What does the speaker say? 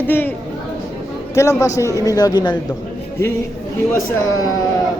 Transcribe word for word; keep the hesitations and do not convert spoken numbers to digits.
Hindi, kailan ba si Emilio Aguinaldo? He he was uh,